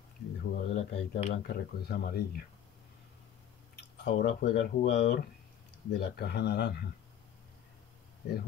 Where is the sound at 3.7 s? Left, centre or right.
Left.